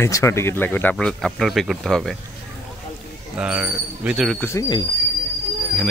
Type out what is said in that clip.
জন্য টিকিট লাগবে, এটা আপনার পে করতে হবে। আর ভিতরে ঢুকতেছি, এই এখানে।